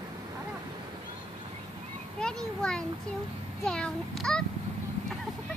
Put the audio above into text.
Ready, 1, 2, down, up.